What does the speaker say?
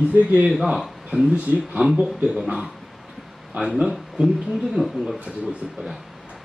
이 세 개가 반드시 반복되거나 아니면 공통적인 어떤 걸 가지고 있을 거야.